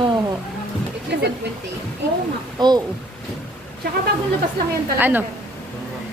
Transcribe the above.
Oo. Kasi 120. Oo nga. Oo. Tsaka bagong labas lang yan talaga. Ano?